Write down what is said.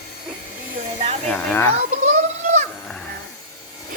อยู่ในน้ำไม่ อ่า